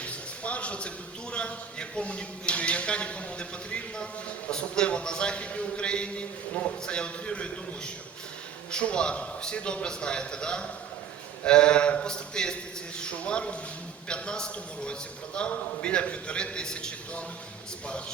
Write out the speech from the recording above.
Спаржа — це культура, яка нікому не потрібна, особливо на Західній Україні. Ну, це я утрірую, тому що Шувар, всі добре знаєте, да? По статистиці, Шувар у 2015 році продав біля 1500 тонн спаржі.